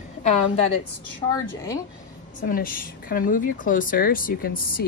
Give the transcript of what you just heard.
that it's charging. So I'm gonna kind of move you closer so you can see.